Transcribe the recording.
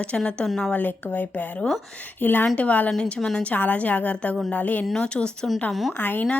ఆలోచనలతో ఉన్న వాళ్ళు ఎక్కువైపోయారు. ఇలాంటి వాళ్ళ నుంచి మనం చాలా జాగ్రత్తగా ఉండాలి. ఎన్నో చూస్తుంటాము, అయినా.